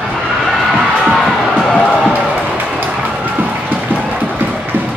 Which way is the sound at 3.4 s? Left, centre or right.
Right.